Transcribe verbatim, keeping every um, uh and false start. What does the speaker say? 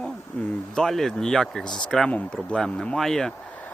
М, Далі ніяких зі скремом проблем немає.